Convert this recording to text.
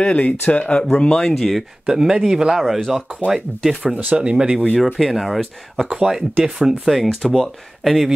Really to remind you that medieval arrows are quite different, certainly medieval European arrows are quite different things to what any of you